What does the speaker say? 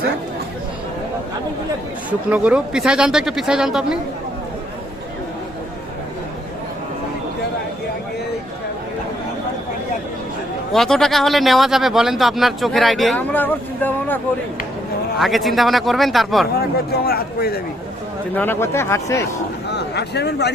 শুকনো গরু। পিছায় যান তো, একটু পিছায় যান তো আপনি। কত টাকা হলে নেওয়া যাবে বলেন তো আপনার চোখের আইডিয়া? আমরা এখন চিন্তা ভাবনা করি। আগে চিন্তা ভাবনা করবেন, তারপর চিন্তা ভাবনা করতে হাট শেষ।